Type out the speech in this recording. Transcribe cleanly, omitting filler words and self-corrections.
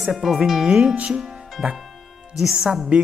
É proveniente de saber.